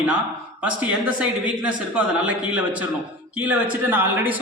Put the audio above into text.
First எந்த side weakness இருக்கோ அதை நல்லா கீழே வச்சிடணும். கீழே வச்சுட்டு நான் ஆல்ரெடி